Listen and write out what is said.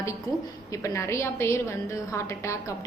பாதிக்கும். இப்போ நிறையா பேர் வந்து ஹார்ட் அட்டாக்.